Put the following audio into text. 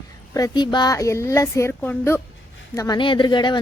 ಪ್ರತಿಭಾ ಎಲ್ಲ ಸೇರಿಕೊಂಡು ನಮ್ಮ ಮನೆ ಎದುರುಗಡೆ.